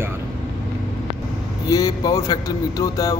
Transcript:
ये power factor metre होता है।